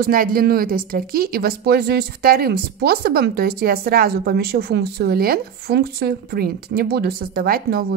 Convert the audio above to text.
Узнать длину этой строки и воспользуюсь вторым способом, то есть я сразу помещу функцию len в функцию print. Не буду создавать новую.